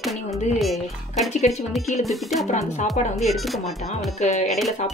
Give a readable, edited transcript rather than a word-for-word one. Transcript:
பண்ணி வந்து கடிச்சு கடிச்சு வந்து கீழே தூக்கிட்டு அப்புறம் அந்த சாப்பாடை வந்து எடுத்துக்க மாட்டான். அவனுக்கு இடையில சாப்பாடு.